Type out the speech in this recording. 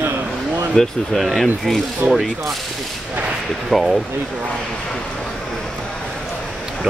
This is an MG40, it's called.